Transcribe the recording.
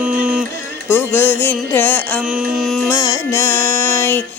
புகுகின்ற அம்மனாய்.